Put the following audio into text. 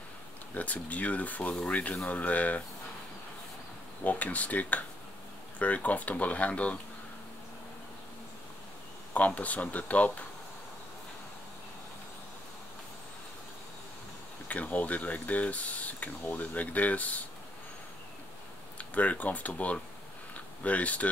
That's a beautiful original walking stick, very comfortable handle, compass on the top. You can hold it like this, you can hold it like this. Very comfortable, very sturdy.